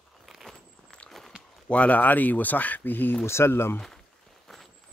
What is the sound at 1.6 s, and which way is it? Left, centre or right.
Speech, left.